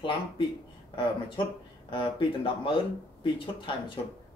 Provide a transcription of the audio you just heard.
ផ្លាំពីមួយឈុត2ដណ្ដប់ម៉ឺន 2ឈុតថែមមួយឈុត។